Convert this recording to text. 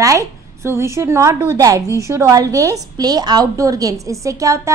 Right? So we should not do that. We should always play outdoor games. इससे क्या होता है?